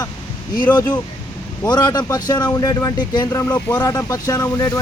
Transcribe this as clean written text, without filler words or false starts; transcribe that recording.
ఈరోజు పోరాటం పక్షాన ఉండేటువంటి కేంద్రంలో పోరాటం పక్షాన ఉండేటువంటి.